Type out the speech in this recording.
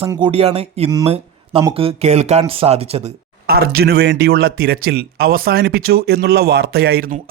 കൂടിയാണ് ഇന്ന് നമുക്ക് കേൾക്കാൻ സാധിച്ചത്. അർജുനു വേണ്ടിയുള്ള തിരച്ചിൽ അവസാനിപ്പിച്ചു എന്നുള്ള വാർത്തയായിരുന്നു.